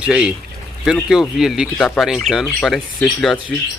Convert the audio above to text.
E aí, pelo que eu vi ali que tá aparentando, parece ser filhote de